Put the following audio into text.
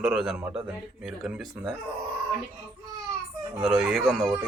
రోజు అనమాట. దానికి మీరు కనిపిస్తుందా? అందులో ఈగ ఉంది ఒకటి.